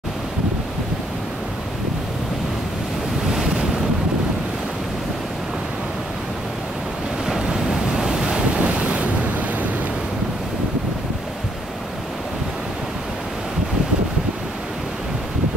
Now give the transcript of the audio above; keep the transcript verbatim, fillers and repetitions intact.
(no speech)